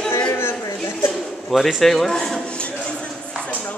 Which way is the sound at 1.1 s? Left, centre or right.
Centre.